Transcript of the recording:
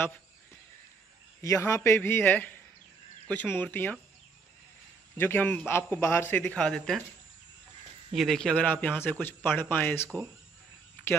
आप यहाँ पे भी है कुछ मूर्तियाँ जो कि हम आपको बाहर से दिखा देते हैं। ये देखिए, अगर आप यहाँ से कुछ पढ़ पाएँ इसको, क्या।